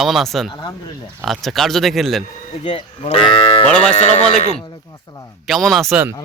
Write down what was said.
কেমন আছেন? আলহামদুলিল্লাহ। আচ্ছা, কার জন্য কিনলেন? এই যে বড় ভাই। বড় ভাই, আসসালামু আলাইকুম। ওয়ালাইকুম আসসালাম। কেমন আছেন?